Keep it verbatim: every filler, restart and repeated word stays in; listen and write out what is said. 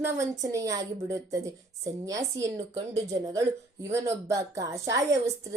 ವಂಚನೆಯಾಗಿ ಬಿಡುತ್ತದೆ. ಸನ್ಯಾಸಿಯನ್ನು ಕಂಡು ಜನಗಳು ಇವನೊಬ್ಬ ಕಾಷಾಯ ವಸ್ತ್ರ.